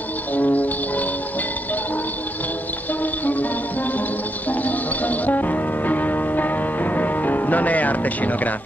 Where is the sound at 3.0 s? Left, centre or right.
Left.